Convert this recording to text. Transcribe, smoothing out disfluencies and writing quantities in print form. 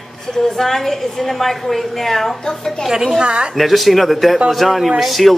So the lasagna is in the microwave now. Don't forget getting hot. Now, just so you know that lasagna was sealed